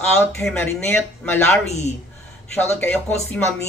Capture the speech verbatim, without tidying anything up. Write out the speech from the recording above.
Out kay Marinette Malari. Shout out kay Yoko si Mami.